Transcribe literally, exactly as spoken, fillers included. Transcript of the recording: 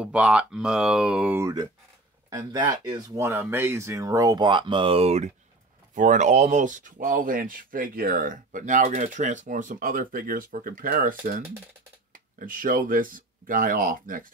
Robot mode. And that is one amazing robot mode for an almost twelve inch figure. But now we're gonna transform some other figures for comparison and show this guy off next.